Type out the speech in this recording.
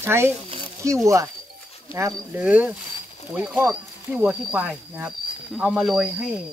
ใช้ขี้วัว นะครับ หรือปุ๋ยคอกขี้วัวขี้ควายนะครับ เอามาโรยให้